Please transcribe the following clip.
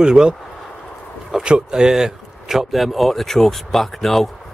As well. I've chopped them artichokes back now.